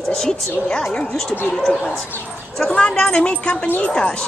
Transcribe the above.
A Shih Tzu, yeah, you're used to beauty treatments. So come on down and meet Campanita.